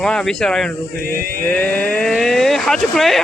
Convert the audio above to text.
વાહ, બિચારા આવીને રૂકી એ હાચું.